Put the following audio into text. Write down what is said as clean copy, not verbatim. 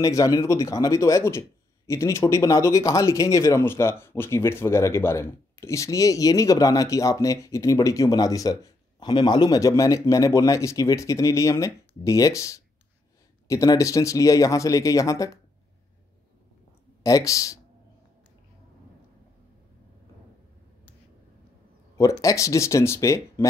Examiner को दिखाना भी तो है कुछ, इतनी छोटी बना दोगे कहाँ लिखेंगे फिर हम उसकी विड्थ वगैरह के बारे में। तो इसलिए ये नहीं घबराना कि आपने इतनी बड़ी क्यों बना दी सर, हमें मालूम है। जब मैंने बोलना है इसकी विड्थ कितनी ली हमने, dx, कितना डिस्टेंस लिया यहाँ से लेके यहाँ तक, x, और x distance पे।